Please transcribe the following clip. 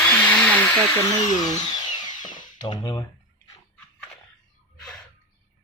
งั้นมันก็จะไม่อยู่ ตรงใช่ไหม?